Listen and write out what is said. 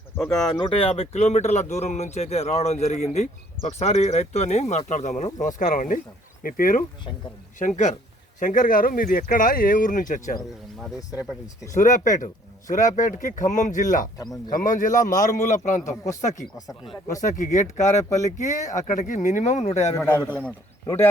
ఒక 150 కిలోమీటర్ల దూరం నుంచి అయితే రావడం జరిగింది. ఒకసారి రైతుతోని మాట్లాడదాం మనం. నమస్కారం అండి, మీ పేరు? శంకర్. శంకర్. శంకర్ గారు, మీది ఎక్కడ, ఏ ఊరు నుంచి వచ్చారు? మాది సూర్యాపేట డిస్టిక్. సూర్యాపేట. సూర్యాపేటకి ఖమ్మం జిల్లా, ఖమ్మం జిల్లా మారుమూల ప్రాంతం కొసకి. కొసకి గేట్ కారేపల్లికి అక్కడికి మినిమం 150 150 కిలోమీటర్.